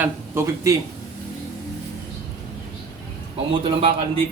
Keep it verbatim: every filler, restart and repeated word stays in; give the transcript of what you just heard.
two fifty. Mamutol ang bakal, hindi.